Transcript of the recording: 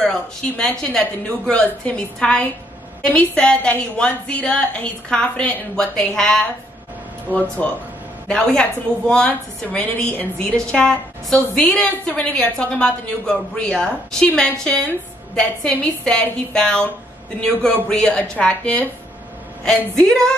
She mentioned that the new girl is Timmy's type. Timmy said that he wants Zeta and he's confident in what they have. We'll talk. Now we have to move on to Serenity and Zeta's chat. So Zeta and Serenity are talking about the new girl, Bria. She mentions that Timmy said he found the new girl, Bria, attractive. And Zeta